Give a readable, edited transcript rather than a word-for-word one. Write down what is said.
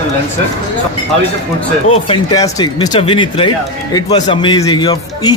Lunch, sir. So how is the food, sir? Oh, fantastic. Mr. Vinit, right? Yeah, Vinit. It was amazing. You have each